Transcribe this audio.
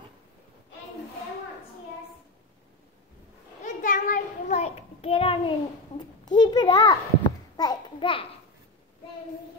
And they won't see us. Get down, like get on and keep it up like that. Then we